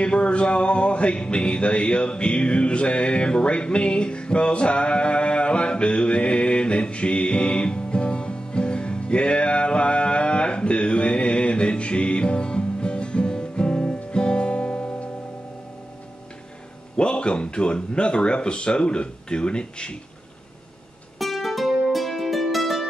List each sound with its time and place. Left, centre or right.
0.0 s music: left
16.9 s speech: left
21.2 s music: centre